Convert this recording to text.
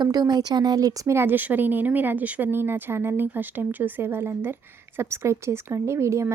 Welcome to my channel, it's me Rajeshwari. నేను మీ రాజేశ్వరిని. నా ఛానల్ని ఫస్ట్ టైం చూసే వాళ్ళందరూ సబ్స్క్రైబ్ చేసుకోండి. వీడియో.